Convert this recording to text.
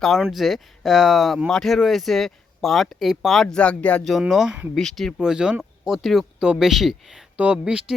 কারণ যে মাঠে রয়েছে পাট, এই পাট জাগ দেওয়ার জন্য বৃষ্টির প্রয়োজন অতিরিক্ত বেশি। তো বৃষ্টি।